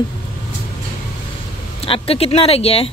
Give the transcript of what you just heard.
आपका कितना रह गया है?